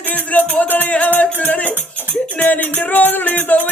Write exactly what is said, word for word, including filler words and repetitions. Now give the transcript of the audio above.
తీసుకుపోతాడు ఏమవుతుందని నేను ఇన్ని రోజులు నీతో.